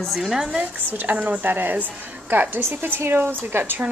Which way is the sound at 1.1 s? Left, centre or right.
Right.